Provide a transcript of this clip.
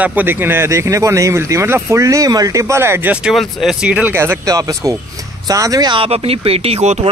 आपको देखने को नहीं मिलती। मतलब fully multiple adjustable सीडल कह सकते हो आप इसको। साथ में आप अपनी पेटी को थोड़ा